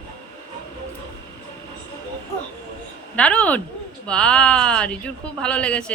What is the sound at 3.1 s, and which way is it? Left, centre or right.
Speech, centre.